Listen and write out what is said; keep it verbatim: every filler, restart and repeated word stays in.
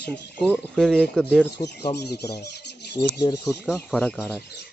को फिर एक डेढ़ सूत कम दिख रहा है, एक डेढ़ सूत का फ़र्क आ रहा है।